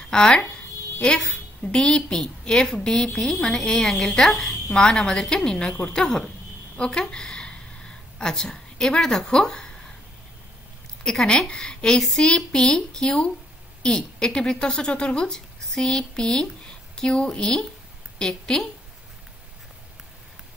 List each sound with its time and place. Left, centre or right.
0.1 s a woman's voice: centre
6.8 s a sound: centre
11.1 s a woman's voice: centre